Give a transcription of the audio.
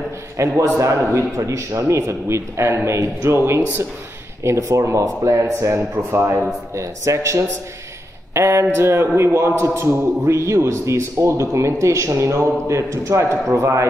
And was done with traditional method, with handmade drawings in the form of plans and profile sections. And we wanted to reuse this old documentation in order to try to provide